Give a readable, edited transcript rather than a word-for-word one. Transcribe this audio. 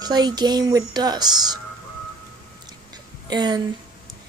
Play game with us. And